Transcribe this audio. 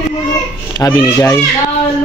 Ah, binigay.